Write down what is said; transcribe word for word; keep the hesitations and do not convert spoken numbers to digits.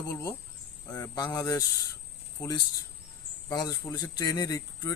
বলবো আহ, বাংলাদেশ পুলিশ বাংলাদেশ পুলিশের ট্রেনে রিক্রুট।